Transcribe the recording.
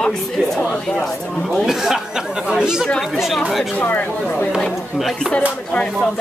Box is totally just demolished. He dropped it off the car at one point, like set it on the car and it fell.